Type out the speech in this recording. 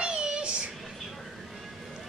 Peace.